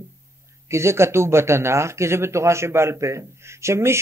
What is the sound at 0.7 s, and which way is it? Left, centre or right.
Speech, right.